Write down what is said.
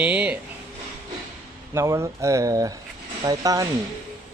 นี้ นาว ไททัน